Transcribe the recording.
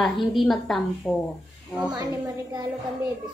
Hindi magtampo. Mama, ano maregalo kang bebe?